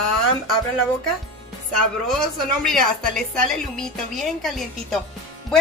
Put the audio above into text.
Abran la boca. Sabroso, no, mira, hasta le sale el humito bien calientito.